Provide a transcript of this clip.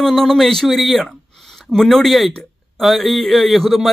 എന്നോണം യേശു വരികയാണ് മുന്നോടിയായിട്ട്. ഈ യഹൂദന്മാർ.